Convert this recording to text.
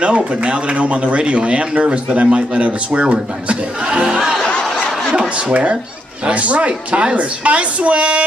No, but now that I know I'm on the radio, I am nervous that I might let out a swear word by mistake. You don't swear. That's right, Tyler. I swear!